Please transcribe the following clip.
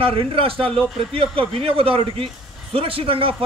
రెండు రాష్ట్రాల్లో ప్రతి ఒక్క వినియోగదారుడికి సురక్షితంగా.